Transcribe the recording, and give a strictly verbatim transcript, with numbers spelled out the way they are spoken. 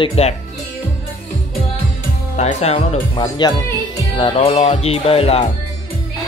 Tuyệt đẹp. Tại sao nó được mệnh danh là đôi loa gi bê lờ?